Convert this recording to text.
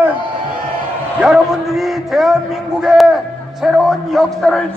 여러분들이 대한민국의 새로운 역사를